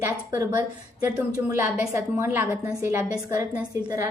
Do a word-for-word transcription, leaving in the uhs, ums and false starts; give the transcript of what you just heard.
त्याचबरोबर जर तुमची मुलं अभ्यासात मन लागत नसेल, अभ्यास करत नसतील तर.